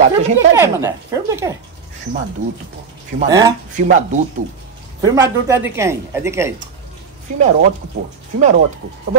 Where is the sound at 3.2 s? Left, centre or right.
Centre.